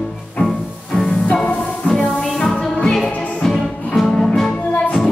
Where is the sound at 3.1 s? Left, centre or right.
Left.